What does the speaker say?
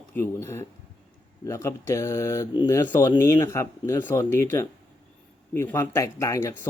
อยู่นะฮะ แล้วก็เจอเนื้อโซนนี้นะครับ เนื้อโซนนี้จะ มีความแตกต่างจากโซ